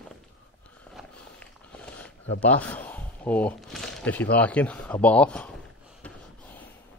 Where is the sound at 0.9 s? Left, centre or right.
Centre.